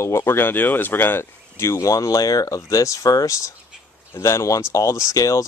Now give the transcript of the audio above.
What we're going to do is we're going to do one layer of this first, and then once all the scales